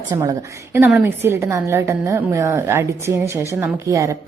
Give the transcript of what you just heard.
പച്ചമുളക്. ഇത് നമ്മൾ മിക്സിയിലിട്ട് നല്ലതായിട്ടൊന്ന് അടിച്ചതിന് ശേഷം നമുക്ക് ഈ അരപ്പ്